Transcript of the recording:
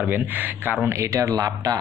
পারবেন, কারণ এটার লাভটা।